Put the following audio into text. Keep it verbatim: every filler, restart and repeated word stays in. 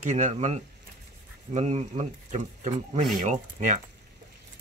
กินมัน มันมันจะจะไม่เหนียวเนี่ย